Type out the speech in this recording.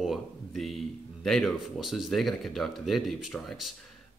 The NATO forces, they're going to conduct their deep strikes.